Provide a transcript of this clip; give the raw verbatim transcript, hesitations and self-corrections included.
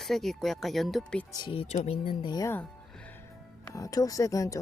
색이 있고 약간 연두빛이 좀 있는데요. 어, 초록색은 좀.